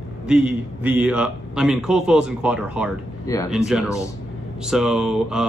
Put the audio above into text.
I mean, cold foils and quad are hard in general. Nice. So.